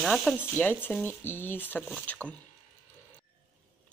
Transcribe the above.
С яйцами и с огурчиком.